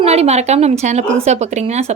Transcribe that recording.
முன்னாடி மறக்காம நம்ம சேனலை புதுசாக பார்க்குறீங்கன்னா.